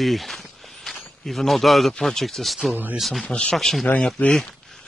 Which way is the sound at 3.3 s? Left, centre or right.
Left.